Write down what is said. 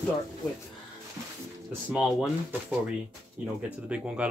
Start with the small one before we, you know, get to the big one. Got